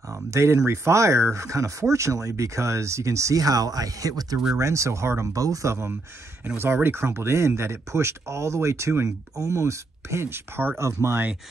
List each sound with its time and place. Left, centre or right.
0.3 s speech: right
4.6 s speech: right
5.3 s speech: right
6.4 s speech: right
10.8 s speech: right